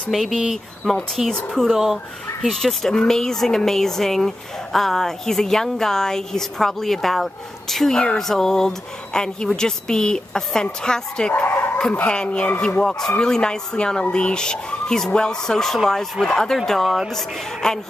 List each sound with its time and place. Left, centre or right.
0.1 s speech: centre
1.3 s speech: centre
11.4 s speech: left
11.9 s speech: centre
13.2 s speech: centre